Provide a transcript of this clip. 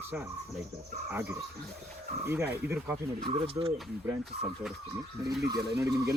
ವರ್ಷ ಲೈಫ್ ಇರುತ್ತೆ ಆ ಗಿಡಕ್ಕೆ. ಈಗ ಇದ್ರ ಕಾಫಿ ನೋಡಿ, ಇದರದ್ದು ಬ್ರಾಂಚಸ್ ಅಂತ ತೋರಿಸ್ತೀನಿ ನೋಡಿ. ಇಲ್ಲಿದೆಯಲ್ಲ ನೋಡಿ ನಿಮಗೆಲ್ಲ.